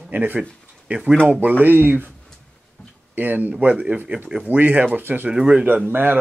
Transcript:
And if we don't believe in whether if we have a sense that it really doesn't matter.